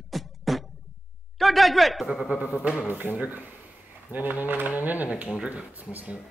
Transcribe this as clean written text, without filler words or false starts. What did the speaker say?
Don't touch me! Кендрик. Не-не-не-не-не-не-не, Кендрик. В смысле?